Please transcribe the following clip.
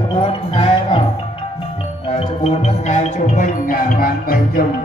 ក្បួនហែមក ក្បួនហ្នឹងហែជុំវិញបាន3ជុំ។